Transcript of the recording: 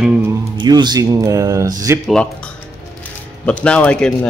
I'm using Ziploc, but now I can